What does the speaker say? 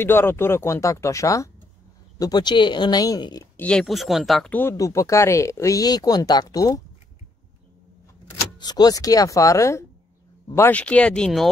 Doar o tură contactul așa. După ce înainte i-ai pus contactul, după care îi iei contactul, scoți cheia afară, bagi cheia din nou.